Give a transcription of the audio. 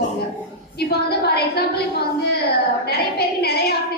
இப்போ வந்து for example, இப்போ வந்து நிறைய பேருக்கு நிறைய ஆசை.